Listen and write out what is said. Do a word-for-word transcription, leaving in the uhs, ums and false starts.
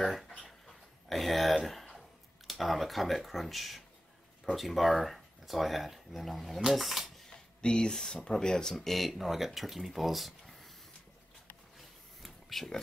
I had um, a Combat Crunch protein bar. That's all I had. And then I'm having this, these. I'll probably have some eight. No, I got turkey meatballs. Let me show you guys.